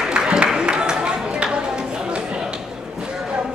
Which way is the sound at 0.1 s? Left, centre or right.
Centre.